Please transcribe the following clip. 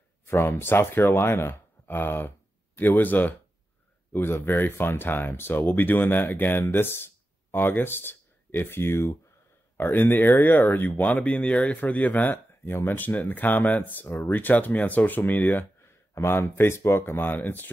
from South Carolina. It was a very fun time. So we'll be doing that again this August. If you are in the area or you want to be in the area for the event, you know, mention it in the comments or reach out to me on social media. I'm on Facebook. I'm on Instagram.